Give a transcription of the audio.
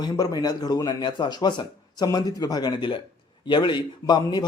November महिन्यात घडवून आणण्याचं आश्वासन संबंधित विभागाने दिलंय. यावेळी बामणी.